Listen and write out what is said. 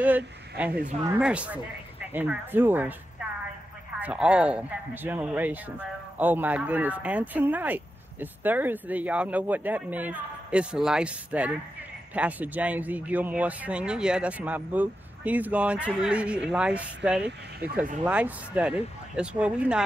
Good and his mercy endures to all generations. Oh my goodness. And tonight, it's Thursday. Y'all know what that means. It's Life Study. Pastor James E. Gilmore Sr., yeah, that's my boo. He's going to lead Life Study because Life Study is where we not